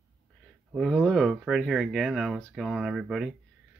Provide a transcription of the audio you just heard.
Hello, hello, Fred here again. What's going on, everybody?